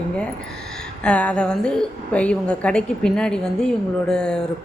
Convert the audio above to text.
அதை வந்து இப்போ இவங்க கடைக்கு பின்னாடி வந்து இவங்களோட ஒரு.